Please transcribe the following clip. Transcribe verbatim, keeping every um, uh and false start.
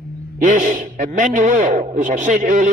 Yes, Emmanuel, as I said earlier.